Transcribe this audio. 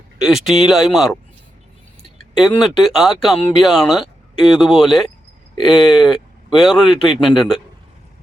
സ്റ്റീലായി മാറും. എന്നിട്ട് ആ കമ്പിയാണ് ഇതുപോലെ വേറൊരു ട്രീറ്റ്മെന്റ് ഉണ്ട്.